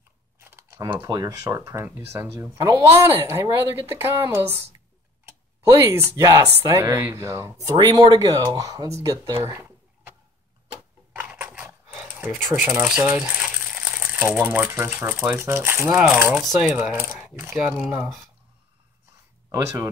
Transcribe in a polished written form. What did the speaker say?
I'm going to pull your short print you send you. I don't want it. I'd rather get the commas. Please. Yes, thank you. There you go. 3 more to go. Let's get there. We have Trish on our side. Pull one more Trish for a playset? No, don't say that. You've got enough. I wish we would.